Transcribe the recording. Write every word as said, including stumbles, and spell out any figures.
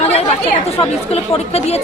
আমাদের বাচ্চা কাচ্চা সব স্কুলে পরীক্ষা দিয়ে।